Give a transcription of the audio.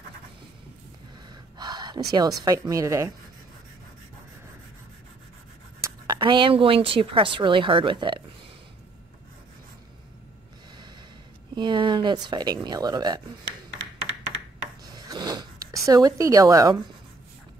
This yellow is fighting me today. I am going to press really hard with it. And it's fighting me a little bit. So with the yellow,